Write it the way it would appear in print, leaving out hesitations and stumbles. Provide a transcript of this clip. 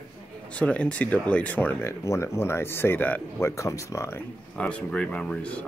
So the NCAA tournament, when I say that, what comes to mind? I have some great memories.